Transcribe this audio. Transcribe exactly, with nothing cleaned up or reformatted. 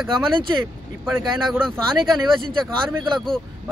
గమనించి ఇప్పటికైనా కూడా స్థానిక నివసించే కార్మికులకు.